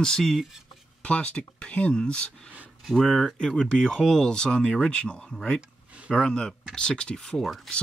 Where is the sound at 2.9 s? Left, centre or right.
Centre; by 5.2 s left.